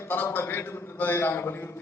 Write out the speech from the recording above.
தரப்பட வேண்டும் என்பதை நாங்கள் வலியுறுத்தி.